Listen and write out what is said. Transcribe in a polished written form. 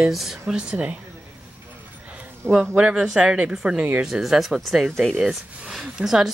What is today? Well, whatever the Saturday before New Year's is, that's what today's date is. So I just